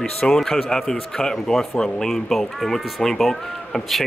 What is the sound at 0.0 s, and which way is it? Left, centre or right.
A man's voice, centre.